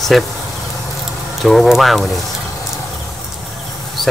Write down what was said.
เชฟโจบ่มามื้อนี้